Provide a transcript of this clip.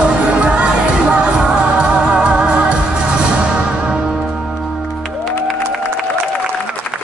Right in my heart.